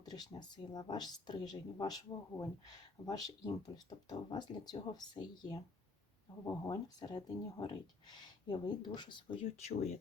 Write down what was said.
Внутрішня сила, ваш стрижень, ваш вогонь, ваш імпульс. Тобто у вас для цього все є. Вогонь всередині горить, і ви душу свою чуєте.